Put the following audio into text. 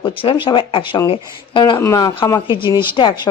করছিলাম সবাই একসঙ্গে, কারণ মাখামাখি জিনিসটা একসঙ্গে।